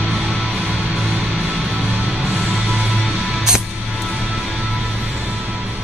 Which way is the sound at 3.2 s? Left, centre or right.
Centre.